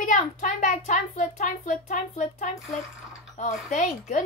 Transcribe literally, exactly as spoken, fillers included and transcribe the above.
Down. Time back, time flip, time flip, time flip, time flip. Oh, thank goodness.